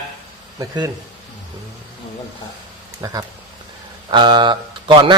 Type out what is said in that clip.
เมื่อคืน วันพระ นะครับ ก่อนหน้า